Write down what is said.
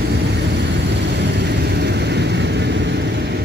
(no speech)